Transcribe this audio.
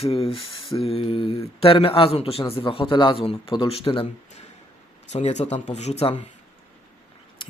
Termy Azun to się nazywa, Hotel Azun pod Olsztynem. Co nieco tam powrzucam.